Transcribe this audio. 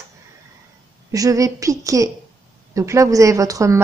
Je vais piquer. Donc là, vous avez votre